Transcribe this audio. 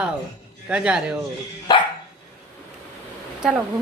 कहाँ जा रहे हो? चलो।